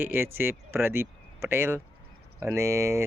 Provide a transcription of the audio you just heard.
એ છે પ્રદીપ પટેલ અને.